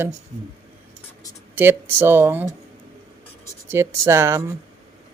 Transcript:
72 73